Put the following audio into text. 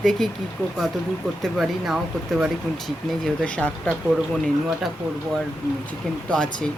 দেখি কী কত দূর করতে পারি, নাও করতে পারি, কোনো ঠিক নেই। যেহেতু শাকটা করবো, নেনুয়াটা করবো, আর চিকেন তো আছেই।